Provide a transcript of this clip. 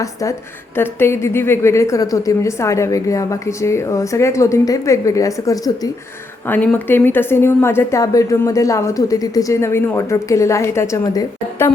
असतात, तर ते दिदी वेगवेगळे करत होते, म्हणजे साड्या वेगळ्या, बाकीचे सगळ्या क्लोथिंग टाईप वेगवेगळे असं करत होती. आणि मग ते मी तसे नेऊन माझ्या त्या बेडरूममध्ये लावत होते, तिथे जे नवीन वॉर्डरोब केलेलं आहे त्याच्यामध्ये. आत्ता.